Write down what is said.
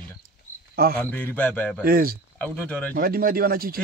Ah. Pamberi paya paya paya. Ezvi. Akutotaura. Makadi makadi vana chichi.